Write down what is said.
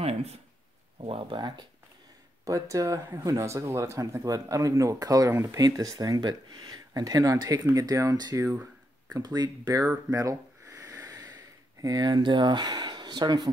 Triumph a while back. But who knows? I got a lot of time to think about it. I don't even know what color I'm going to paint this thing, but I intend on taking it down to complete bare metal and starting from